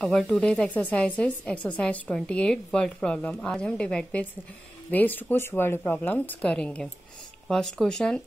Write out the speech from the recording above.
Our today's exercise is exercise 28 word problem. आज हम divide पे बेस्ड कुछ वर्ड प्रॉब्लम्स करेंगे। First question,